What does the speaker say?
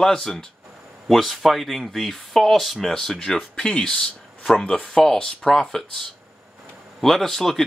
Pleasant was fighting the false message of peace from the false prophets. Let us look at